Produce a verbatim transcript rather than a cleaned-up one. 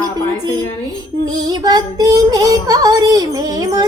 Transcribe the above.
పిలిచి నీ భక్తినే కోరి మేము.